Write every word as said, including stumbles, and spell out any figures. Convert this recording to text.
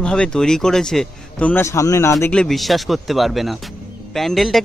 ভাবে তৈরি করেছে, তোমরা সামনে না দেখলে বিশ্বাস করতে পারবে না। প্যান্ডেলটা।